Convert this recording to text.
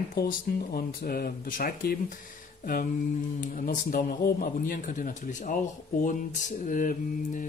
Posten und Bescheid geben. Ansonsten Daumen nach oben, abonnieren könnt ihr natürlich auch und